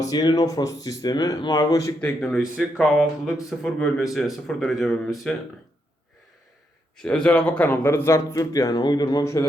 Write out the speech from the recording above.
Yeni No Frost sistemi, mavi ışık teknolojisi, kahvaltılık sıfır bölmesi, 0 derece bölmesi. İşte özel hava kanalları, zart zurt yani uydurma bir şeyler.